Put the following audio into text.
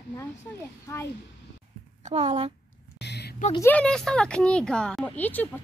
Naslov je Heidi. Hvala. Pa gdje je nestala knjiga? Ići u